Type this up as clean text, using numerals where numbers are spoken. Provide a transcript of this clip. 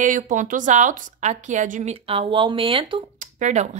Meio pontos altos, aqui é o aumento, perdão,